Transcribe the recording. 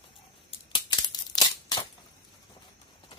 (no speech)